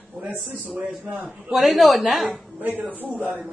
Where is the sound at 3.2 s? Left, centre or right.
Right.